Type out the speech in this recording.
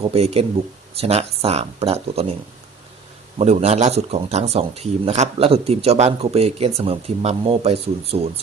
โคเปนเฮเกนบุกชนะ 3-1 มาดูผลงานล่าสุดของทั้ง 2 ทีมนะครับล่าสุดทีมเจ้าบ้านโคเปนเฮเกนเสมอทีมมัมโมไป 0-0